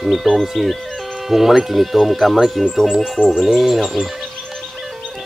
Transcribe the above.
Kin mì tôm ꞌsị. ꞌHung ꞌmá đảy kin mì tôm, căm ꞌmá đảy kin mì tôm cũng khổ ꞌcọ ꞌnị ꞌnọ.